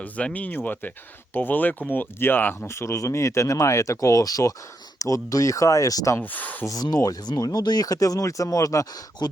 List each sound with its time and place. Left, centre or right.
0.0 s speech: left
2.6 s speech: left
6.1 s speech: left
6.7 s speech: left